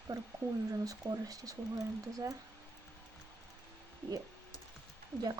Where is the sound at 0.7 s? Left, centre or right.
Right.